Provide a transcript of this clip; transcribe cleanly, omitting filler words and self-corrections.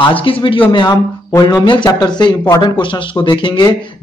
आज की इस वीडियो में हम पॉलिनोमियल चैप्टर से इंपॉर्टेंट क्वेश्चंस को देखेंगे।